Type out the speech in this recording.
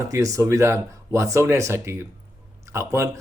भारतीय संविधान वाचवण्यासाठी आपण.